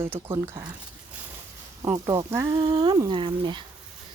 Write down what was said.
ทุกคนค่ะ ออกดอกงามงามเนี่ย